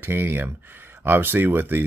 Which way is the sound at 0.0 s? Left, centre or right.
Centre.